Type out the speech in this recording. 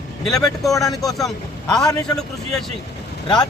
నిలబెట్టుకోవడానికి కోసం అహర్నిశలు కృషి చేసి.